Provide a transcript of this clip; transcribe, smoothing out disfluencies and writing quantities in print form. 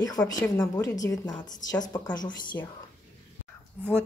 Их вообще в наборе 19. Сейчас покажу всех. Вот.